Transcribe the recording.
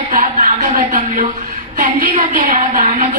భాగవతంలో తండ్రి దగ్గర దాన.